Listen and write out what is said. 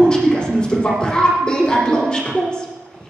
Schnicker sind uff de Quadratmeter gleich groß.